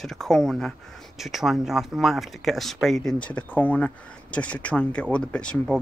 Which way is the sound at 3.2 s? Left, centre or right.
Centre.